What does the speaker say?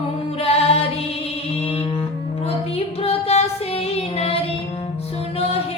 মুরারি। পতিব্রতা সেই নারী শুনো।